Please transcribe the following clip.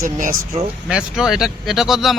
Maestro. Maestro, এটা কত দাম?